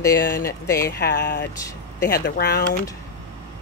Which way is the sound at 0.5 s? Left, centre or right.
Centre.